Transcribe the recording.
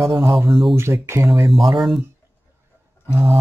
Rather than having those like kind of a modern.